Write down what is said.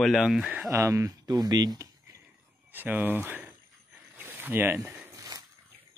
Walang tubig. So, ayan.